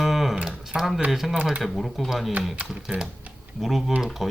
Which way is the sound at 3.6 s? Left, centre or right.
Centre.